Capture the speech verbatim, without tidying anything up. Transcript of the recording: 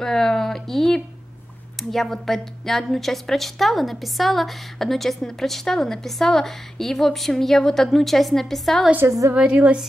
И я вот одну часть прочитала, написала, одну часть прочитала, написала, и, в общем, я вот одну часть написала, сейчас заварила.